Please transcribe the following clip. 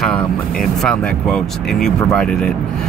And found that quote, and you provided it.